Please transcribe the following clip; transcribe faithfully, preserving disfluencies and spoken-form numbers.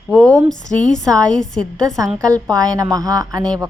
ఓం శ్రీ సాయి సిద్ధ సంకల్పాయ నమః అనే.